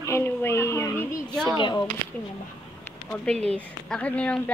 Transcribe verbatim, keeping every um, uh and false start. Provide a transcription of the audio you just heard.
Anyway, yan. Sige, oh, gusto niya ba? O, bilis. Akin na yung.